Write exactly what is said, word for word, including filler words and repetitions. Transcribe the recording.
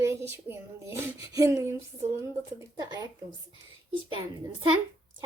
Ve hiç uyumlu değil. En uyumsuz olanı da tabii ki de ayakkabısı. Hiç beğenmedim. Sen?